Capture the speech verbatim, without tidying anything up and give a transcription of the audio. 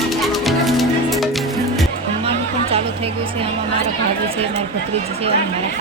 જમવાનું પણ ચાલુ થઈ ગયું છે. આમાં મારા ભાભી છે, મારા ભત્રીજી છે અને મારા.